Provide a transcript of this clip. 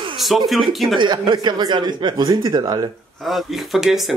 So viele Kinder. Ja, kann man gar nicht mehr. Wo sind die denn alle? Ah, ich vergessen.